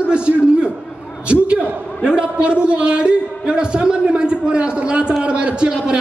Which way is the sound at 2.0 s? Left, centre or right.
Centre.